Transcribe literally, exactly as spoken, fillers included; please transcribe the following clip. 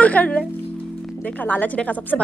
कर ले। देखा लालच देखा सबसे।